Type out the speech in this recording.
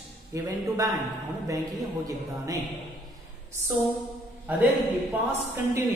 He went to bank. ಅವನು ಬ್ಯಾಂಕಿಗೆ ಹೋಗಿದ್ದಾನೆ. ಸೊ ಅದೇ ರೀತಿ ಪಾಸ್ಟ್ ಕಂಟಿನ್ಯೂಸ್.